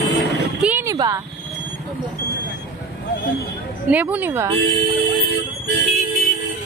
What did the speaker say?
কি নিবা? লেবু নিবা?